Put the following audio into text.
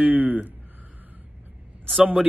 Somebody.